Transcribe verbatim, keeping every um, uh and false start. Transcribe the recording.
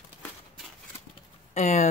And